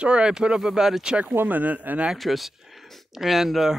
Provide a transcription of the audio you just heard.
Story I put up about a Czech woman, an actress, and